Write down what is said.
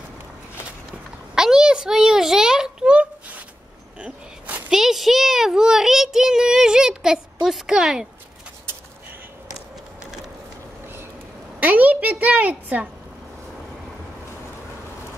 Они свою жертву в пищеварительную жидкость пускают. Они питаются.